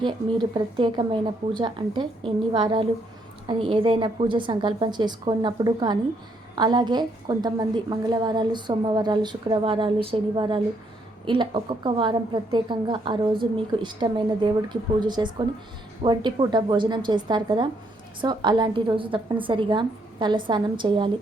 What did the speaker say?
మీరు ప్రత్యేకమైన పూజ అంటే ఎన్ని వారాలు అని ఏదైనా పూజ సంకల్పం చేసుకున్నప్పుడు కానీ, అలాగే కొంతమంది మంగళవారాలు, సోమవారాలు, శుక్రవారాలు, శనివారాలు ఇలా ఒక్కొక్క వారం ప్రత్యేకంగా ఆ రోజు మీకు ఇష్టమైన దేవుడికి పూజ చేసుకొని ఒంటిపూట భోజనం చేస్తారు కదా. సో అలాంటి రోజు తప్పనిసరిగా తలస్నానం చేయాలి.